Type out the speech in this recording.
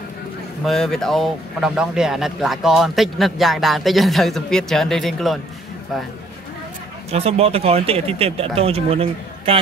មើលវីដេអូម្ដងម្ដងវាអាណិតកីឡាករបន្តិចនិតយ៉ាងដែរបន្តិចទៅសម្ពាធច្រើនរៀងៗខ្លួនបាទ។ ខ្ញុំសូមបកទៅក្រោយបន្តិចទីទេតកតងជាមួយនឹងការ